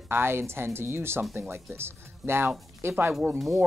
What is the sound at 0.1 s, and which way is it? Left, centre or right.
A woman's voice, right.